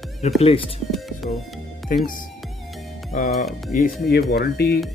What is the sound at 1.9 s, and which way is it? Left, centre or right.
Speech, left.